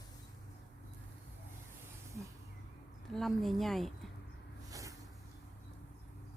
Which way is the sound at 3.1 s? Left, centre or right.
Centre.